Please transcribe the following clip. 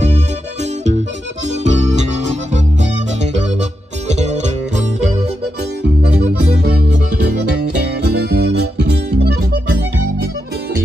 (no speech)